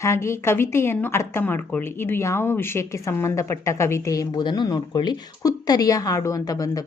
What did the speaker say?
ಹಾಗೆ ಕವಿತೆಯನ್ನು ಅರ್ಥ ಮಾಡಿಕೊಳ್ಳಿ. ಇದು ಯಾವ ವಿಷಯಕ್ಕೆ ಸಂಬಂಧಪಟ್ಟ ಕವಿತೆ ಎಂಬುದನ್ನು ನೋಡಿಕೊಳ್ಳಿ. ಹುತ್ತರಿಯ ಹಾಡು ಅಂತ ಬಂದ.